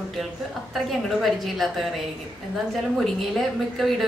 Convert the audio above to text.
കുട്ടികൾക്ക് അത്രയ്ക്ക് അങ്ങോട്ട് പരിചയമില്ലാത്ത കറിയായിരിക്കും. എന്താണെന്ന് വെച്ചാൽ മുരിങ്ങയിലെ മിക്ക വീടുകളിലും.